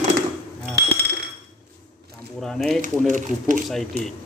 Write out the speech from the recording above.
Nah, campurane kunir bubuk saiki.